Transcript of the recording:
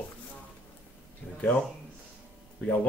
Here we go. We got